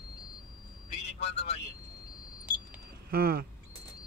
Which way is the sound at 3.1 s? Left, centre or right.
Right.